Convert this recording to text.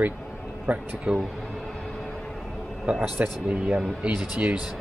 Very practical, but aesthetically easy to use.